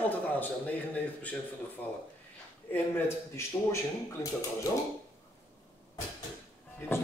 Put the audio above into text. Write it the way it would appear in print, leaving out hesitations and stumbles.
Altijd aanstaan, 99% van de gevallen. En met distortion klinkt dat dan zo. Dit is